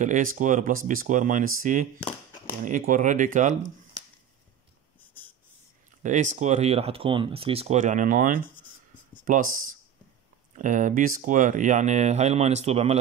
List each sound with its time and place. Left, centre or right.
0.0 s speech: right
6.0 s speech: right
10.6 s speech: right